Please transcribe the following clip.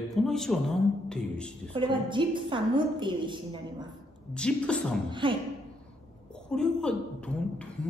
この石は何ていう石ですか？これはジプサムっていう石になります。ジプサム。はい。これはどん